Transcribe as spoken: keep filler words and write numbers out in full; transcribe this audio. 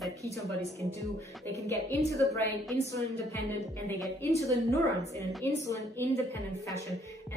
That ketone bodies can do. They can get into the brain insulin independent, and they get into the neurons in an insulin independent fashion.